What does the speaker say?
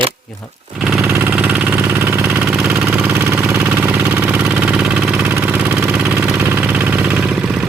ล็กอยู่ครับ